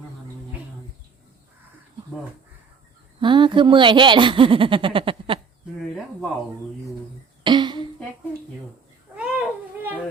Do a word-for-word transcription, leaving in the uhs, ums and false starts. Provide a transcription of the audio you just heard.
บ่ อ่าคือเมื่อยแท้นะ เลยแล้วเบาอยู่ แจ๊กอยู่